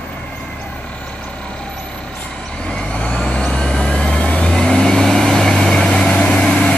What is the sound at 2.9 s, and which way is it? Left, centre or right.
Vehicle, centre.